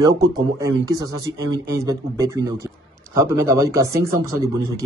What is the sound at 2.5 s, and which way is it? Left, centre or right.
Speech, centre.